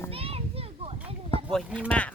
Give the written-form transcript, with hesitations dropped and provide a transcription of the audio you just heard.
บัวหิมะ